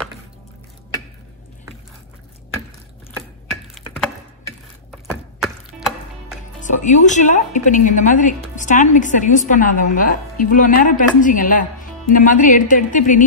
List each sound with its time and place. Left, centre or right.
5.4 s music: centre
6.6 s a woman's voice: centre